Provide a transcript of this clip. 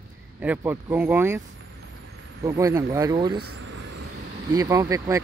Aeroporto Congonhas, Congonhas não, Guarulhos. E vamos ver como é.